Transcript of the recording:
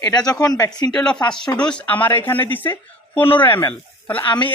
এটা যখন ভ্যাকসিনটা হলো 500 ডোজ, আমার এখানে দিছে 15 ml। তাহলে আমি